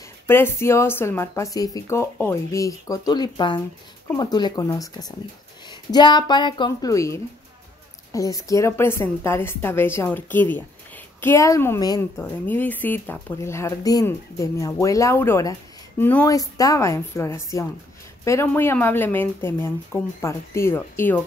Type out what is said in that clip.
Precioso el mar Pacífico o hibisco, tulipán, como tú le conozcas, amigos. Ya para concluir, les quiero presentar esta bella orquídea que al momento de mi visita por el jardín de mi abuela Aurora no estaba en floración, pero muy amablemente me han compartido y